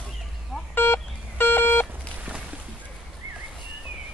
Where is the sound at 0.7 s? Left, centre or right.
Left.